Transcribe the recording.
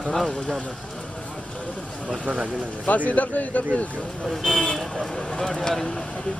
खड़ा हो जा बस। बस बस आगे लगा। बस इधर से, इधर से। गाड़ी आ रही है।